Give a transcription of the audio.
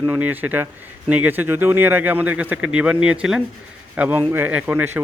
উনি সেটা নিয়ে গেছে। যদিও উনি এর আগে আমাদের কাছ থেকে ডিবার নিয়েছিলেন এবং এখন এসে।